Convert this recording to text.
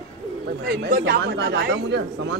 भाई इनको क्या पता सामान कहाँ जाता मुझे सामान।